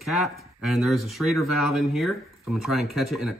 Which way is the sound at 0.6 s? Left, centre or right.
Centre.